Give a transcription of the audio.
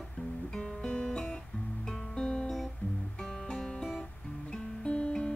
(no speech)